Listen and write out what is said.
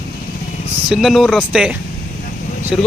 ಸಿಂಧನೂರು ರಸ್ತೆ.